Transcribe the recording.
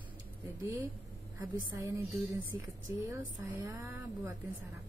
Jadi habis saya nidurin si kecil, saya buatin sarapan.